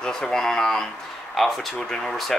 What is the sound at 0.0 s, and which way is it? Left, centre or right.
Speech, centre.